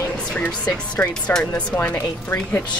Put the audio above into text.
For your sixth straight start in this one, a 3-hit